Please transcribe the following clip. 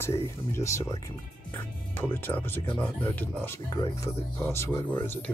Let me just see if I can pull it up. Is it going to? No, it didn't ask me great for the password. Where is it? Here.